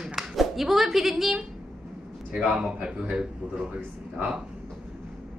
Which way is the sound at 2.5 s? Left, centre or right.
Right.